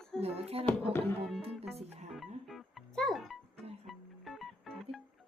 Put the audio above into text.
เหลือไว้แค่ลำโพงอันบนซึ่งเป็นสีขาวนะ ใช่เหรอ ใช่ครับทาดิ